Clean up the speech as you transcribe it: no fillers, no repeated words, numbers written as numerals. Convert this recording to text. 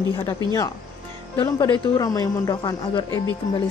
Dihadapinya. Dalam pada itu, ramai yang mendoakan agar Abby kembali.